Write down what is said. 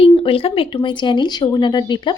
Welcome back to my channel Shobhana Biplab.